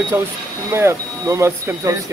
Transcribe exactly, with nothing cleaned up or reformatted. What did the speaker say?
Çalıştırmaya normal sistem çalışırken.